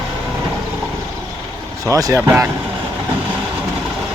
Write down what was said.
สอเสียบดัก